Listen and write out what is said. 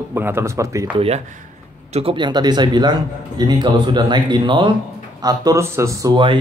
Pengaturan seperti itu ya. Cukup yang tadi saya bilang, ini kalau sudah naik di 0, atur sesuai.